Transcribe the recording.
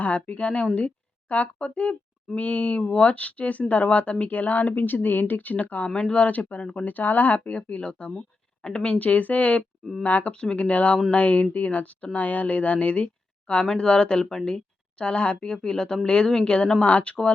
హ్యాపీగానే ఉంది. కాకపోతే మీ వాచ్ చేసిన తర్వాత మీకు ఎలా అనిపించింది ఏంటి చిన్న కామెంట్ ద్వారా చెప్పారనుకోండి, చాలా హ్యాపీగా ఫీల్ అవుతాము. అంటే మేము చేసే మేకప్స్ మీకు ఎలా ఉన్నాయి, ఏంటి, నచ్చుతున్నాయా లేదా అనేది కామెంట్ ద్వారా తెలపండి. చాలా హ్యాపీగా ఫీల్ అవుతాం. లేదు ఇంకేదైనా మార్చుకోవాలి.